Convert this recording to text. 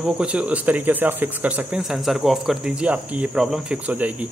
वो कुछ उस तरीके से आप फिक्स कर सकते हैं। सेंसर को ऑफ कर दीजिए, आपकी ये प्रॉब्लम फिक्स हो जाएगी।